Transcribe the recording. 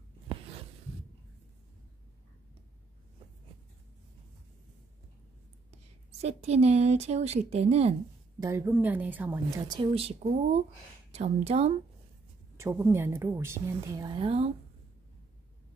세틴을 채우실 때는 넓은 면에서 먼저 채우시고 점점 좁은 면으로 오시면 돼요.